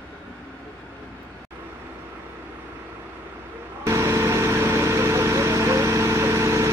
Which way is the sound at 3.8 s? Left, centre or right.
Right.